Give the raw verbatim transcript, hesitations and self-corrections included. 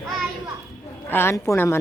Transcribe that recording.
આ અન્નપૂર્ણામાં.